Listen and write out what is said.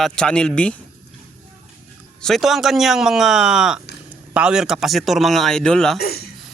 Channel B. So ito ang kanyang mga power capacitor mga idol ah.